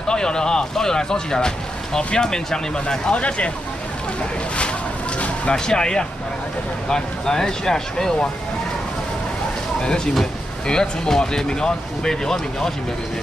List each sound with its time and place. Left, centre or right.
0.1 s speech: centre
3.2 s speech: left
5.5 s speech: centre
10.7 s speech: centre